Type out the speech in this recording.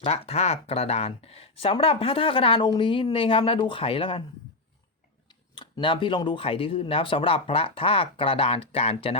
พระท่ากระดานสำหรับพระท่ากระดานองค์นี้นะครับนะดูไข่แล้วกัน นะพี่ลองดูไข่ที่ขึ้นนะครับสำหรับพระท่ากระดานกาญจน